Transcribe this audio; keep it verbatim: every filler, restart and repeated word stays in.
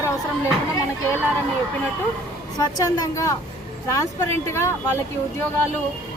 అవసరం లేకుండా మనకి ఏఎల్ఆర్ అని చెప్పినట్టు స్వచ్ఛందంగా, ట్రాన్స్పరెంట్గా వాళ్ళకి ఉద్యోగాలు.